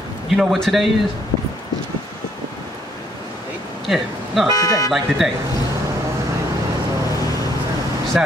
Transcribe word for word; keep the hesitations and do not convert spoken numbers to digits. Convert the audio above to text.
You know what today is? Yeah, no, today, like the day. Saturday.